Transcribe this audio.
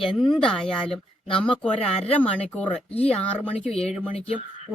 എന്തായാലും നമുക്കൊരമണിക്കൂർ ഈ 6 മണിക്കും 7 മണിക്കും.